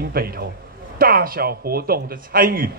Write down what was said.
北投大小活动的参与。